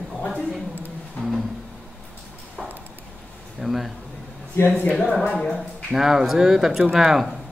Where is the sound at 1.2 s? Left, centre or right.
Left.